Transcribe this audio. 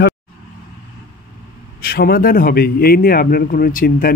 সমাধান হবেই, এই নিয়ে আপনার কোনো চিন্তা।